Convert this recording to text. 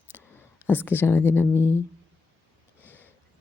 আজকে সারাদিন আমি।